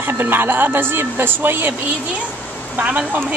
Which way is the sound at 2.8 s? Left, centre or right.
Right.